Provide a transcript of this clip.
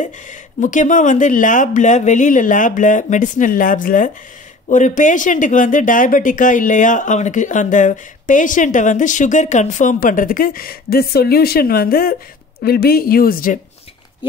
முக்கியமாக வந்து லேபில், வெளியில் லேபில், மெடிசினல் லேப்ஸில் ஒரு பேஷண்ட்டுக்கு வந்து டயபெட்டிக்காக இல்லையா, அவனுக்கு அந்த பேஷண்ட்டை வந்து சுகர் கன்ஃபார்ம் பண்ணுறதுக்கு this solution வந்து will be used.